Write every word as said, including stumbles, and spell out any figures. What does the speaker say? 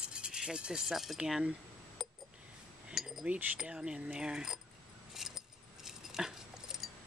Shake this up again and reach down in there.